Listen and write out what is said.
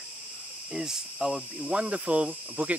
Is our wonderful Bukit